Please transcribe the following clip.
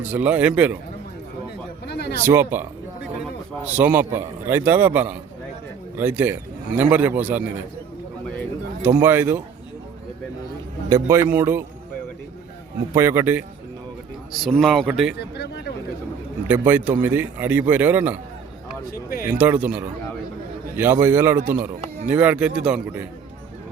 జిల్లా. ఏం పేరు? శివప్ప, సోమప్ప. రైతా వ్యాపారం? రైతే. నెంబర్ చెప్పు సార్ నీది. 95 73 31 01 79. అడిగిపోయారు ఎవరన్నా? ఎంత అడుగుతున్నారు? 50,000 అడుగుతున్నారు. నువ్వే ఆడికైతే ఇద్దాం అనుకుంటే.